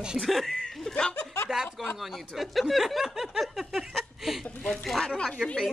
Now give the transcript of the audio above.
That's going on YouTube. I don't have your face.